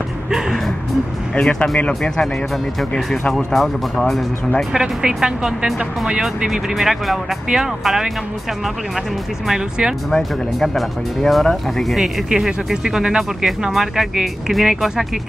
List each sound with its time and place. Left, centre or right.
1.8 s speech: centre
4.7 s speech: centre
6.2 s speech: centre
10.1 s speech: centre